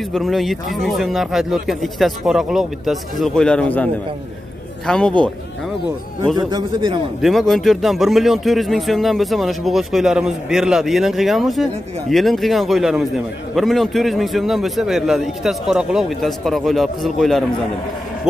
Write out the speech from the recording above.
1 million 700 ming so'm narx aytilayotgan ikkitasi qoraquloq, bittasi qizil qo'ylarimizdan demak. Kami bor. Kami bor. 14 dan bo'lsa beraman. Demak, 14 dan 1 million 400 ming so'mdan bo'lsa mana shu bo'g'oz qo'ylarimiz beriladi. Yelin qilgan bo'lsa? Yelin qilgan qo'ylarimiz demak. 1 million 400 ming so'mdan bo'lsa beriladi. Ikkitasi qoraquloq, bittasi qora qo'ylar, qizil qo'ylarimizdan demak.